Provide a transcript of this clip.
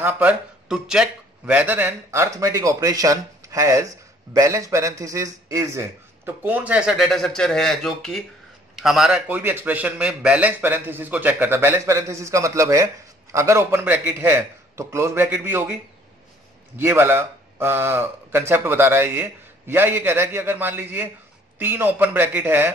पर to check whether an arithmetic operation has balance parenthesis is, तो कौन सा ऐसा डेटा स्ट्रक्चर है जो कि हमारा कोई भी एक्सप्रेशन में बैलेंस पैरेंथेसिस को चेक करता है। बैलेंस पैरेंथेसिस का मतलब है अगर ओपन ब्रैकेट है तो क्लोज ब्रैकेट भी होगी, ये वाला कंसेप्ट बता रहा है ये। या ये कह रहा है कि अगर मान लीजिए तीन ओपन ब्रैकेट है।